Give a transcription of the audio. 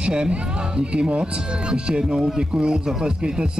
Všem, díky moc, ještě jednou děkuju, zatleskejte si.